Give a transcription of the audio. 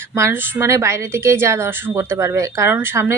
মানুষ মানে বাইরে থেকেই যা দর্শন করতে পারবে, কারণ সামনে।